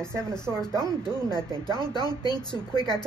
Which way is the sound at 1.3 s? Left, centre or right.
Centre.